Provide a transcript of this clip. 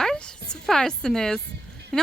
Süpersiniz. Yine.